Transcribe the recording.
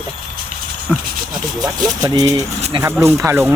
พาไปอยู่วัดเนาะ พอดีนะครับ ลุงพาหลง